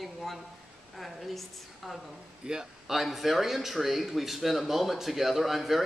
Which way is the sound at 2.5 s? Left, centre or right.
Centre.